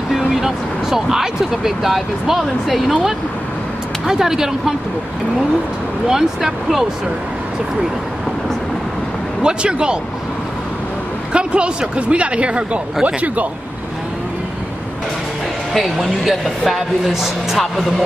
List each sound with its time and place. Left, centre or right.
0.1 s speech: centre
6.0 s speech: centre
9.4 s speech: centre
11.3 s a woman's voice: right
15.7 s speech: centre